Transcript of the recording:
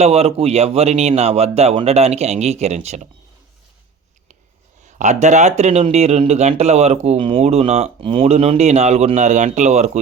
వరకు ఎవ్వరినీ నా వద్ద ఉండడానికి అంగీకరించను. అర్ధరాత్రి నుండి 2 గంటల వరకు, 3 నుండి 4.5 గంటల వరకు.